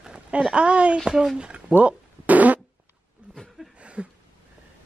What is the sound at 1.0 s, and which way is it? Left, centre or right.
Speech, centre.